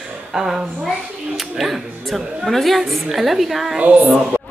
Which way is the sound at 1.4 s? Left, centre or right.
Centre.